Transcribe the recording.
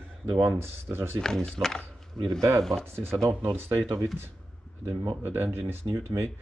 The ones that are sitting is not really bad, but since I don't know the state of it, the engine is new to me.